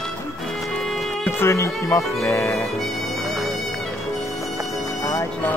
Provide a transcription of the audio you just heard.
普通に行きますね。はい、行きます。